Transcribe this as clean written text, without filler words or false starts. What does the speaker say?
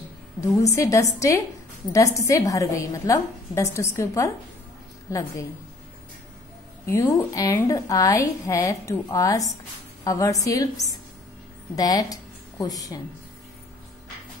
धूल से, डस्ट से भर गई, मतलब डस्ट उसके ऊपर लग गई। You and I have to ask ourselves that question.